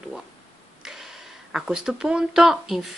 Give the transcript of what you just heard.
Duo. A questo punto.